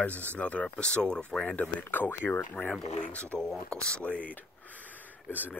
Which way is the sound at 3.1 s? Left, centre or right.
Left.